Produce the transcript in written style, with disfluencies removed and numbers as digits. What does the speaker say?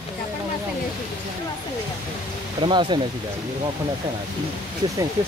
ဒါပထမဆင့်လေးရှိတယ်။ပထမဆင့်လေးပါ ပထမအဆင့်ပဲရှိတယ်။ရေတံခွန်9ဆင့်လားရှိ8ဆင့်8။